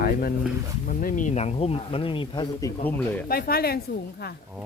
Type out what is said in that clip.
ายมันไม่มีหนังหุ้ม มันไม่มีพลาสติกหุ้มเลยอะ ไฟฟ้าแรงสูงค่ะ อ๋อ